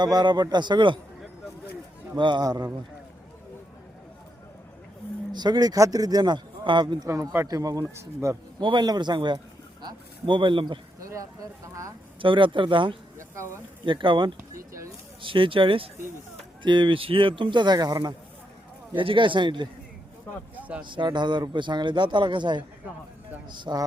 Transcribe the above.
12 बट्टा सगळं. बरं बरं, सगळी खात्री देणार. हा मित्रांनो, पाठीमागून. बरं, मोबाईल नंबर सांग भैया, मोबाईल नंबर. 7410. 7410. 51. 51. 46. 46. 23. 23. हे तुमचाच आहे का हरणा? याची काय सांगितले? 60,000 रुपये सांगले. दाताला कसं आहे? सहा.